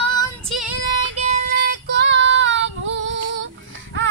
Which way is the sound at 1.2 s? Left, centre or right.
Right.